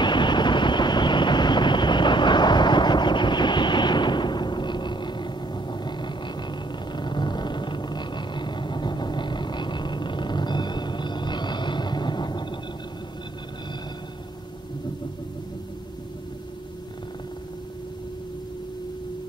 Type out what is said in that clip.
(no speech)